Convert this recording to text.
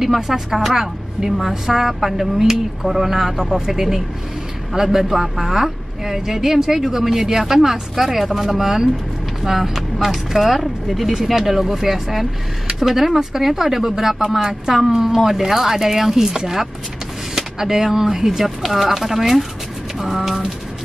Di masa sekarang, di masa pandemi corona atau COVID ini, alat bantu apa? Ya, jadi MCI juga menyediakan masker ya teman-teman. Nah, masker, jadi di sini ada logo VSN. Sebenarnya maskernya tuh ada beberapa macam model, ada yang hijab, apa namanya?